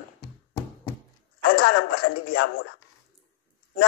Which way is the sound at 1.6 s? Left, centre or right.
Left.